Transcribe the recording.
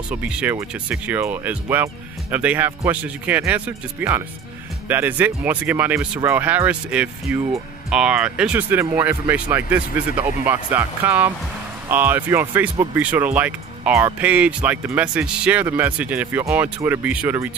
Also be shared with your 6-year-old as well. If they have questions you can't answer, just be honest. That is it. Once again, my name is Terrell Harris. If you are interested in more information like this, visit theopenbox.com. If you're on Facebook, be sure to like our page, like the message, share the message, and if you're on Twitter, be sure to retweet.